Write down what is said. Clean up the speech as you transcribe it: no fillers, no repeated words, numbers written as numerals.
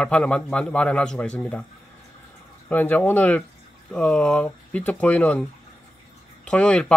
발판을 마련할 수가 있습니다. 그럼 이제 오늘 비트코인은 토요일.